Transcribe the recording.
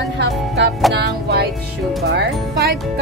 1/2 cup ng white sugar, 5